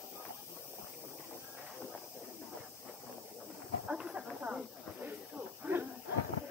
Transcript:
暑さがさ。